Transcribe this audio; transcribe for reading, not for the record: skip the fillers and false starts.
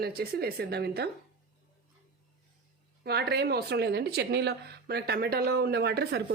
వచ్చేసి వేసేద్దాం. ఇంత వాటర్ ఏం అవసరం లేదండి, చట్నీలో మనకు టమాటాలో ఉన్న వాటర్ సరిపోతుంది.